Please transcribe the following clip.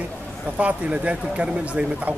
تتعطي لدائرة الكرمل زي ما تعودنا.